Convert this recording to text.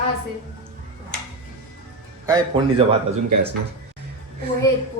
असेल? काय, फोडणीचा भात, अजून काय असणार? पोहे.